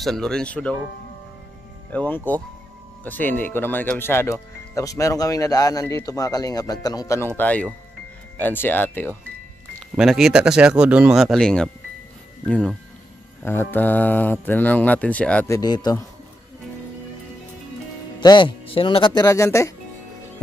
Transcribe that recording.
San Lorenzo daw. Ewan ko. Kasi hindi ko naman kabisado. Tapos meron kaming nadaanan dito mga kalingap. Nagtanong-tanong tayo. Ayan si ate oh. May nakita kasi ako doon mga kalingap. Yun oh. At tinanong natin si ate dito. Te, sino nakatira dyan, te?